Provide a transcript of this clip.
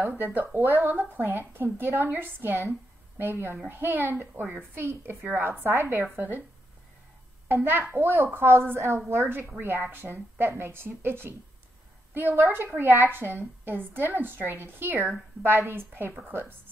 That the oil on the plant can get on your skin, maybe on your hand or your feet if you're outside barefooted, and that oil causes an allergic reaction that makes you itchy. The allergic reaction is demonstrated here by these paper clips.